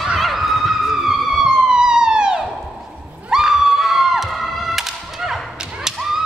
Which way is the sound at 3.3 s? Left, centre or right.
Centre.